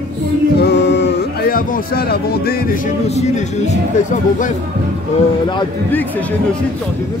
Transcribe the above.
Et avant ça, la Vendée, les génocides chrétiens, bon bref, la République, c'est génocide sur génocide.